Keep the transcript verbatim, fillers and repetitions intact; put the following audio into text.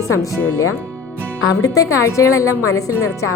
സംശയമില്ല. അവിടുത്തെ കാഴ്ചകളെല്ലാം മനസ്സിൽ നിറച്ച.